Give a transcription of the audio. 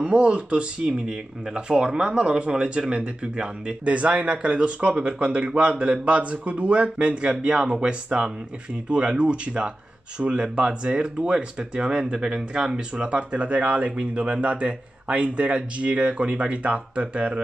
Molto simili nella forma, ma loro sono leggermente più grandi. Design a caleidoscopio per quanto riguarda le Buds Q2, mentre abbiamo questa finitura lucida sulle Buds Air 2, rispettivamente per entrambi sulla parte laterale, quindi dove andate a interagire con i vari tap per